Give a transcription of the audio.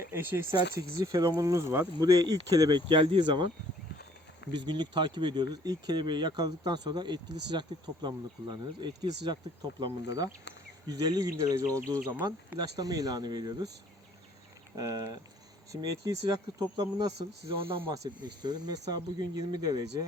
Eşeysel çekici feromonumuz var. Buraya ilk kelebek geldiği zaman biz günlük takip ediyoruz. İlk kelebeği yakaladıktan sonra etkili sıcaklık toplamını kullanıyoruz. Etkili sıcaklık toplamında da 150 gün derece olduğu zaman ilaçlama ilanı veriyoruz. Şimdi etkili sıcaklık toplamı nasıl? Size ondan bahsetmek istiyorum. Mesela bugün 20 derece.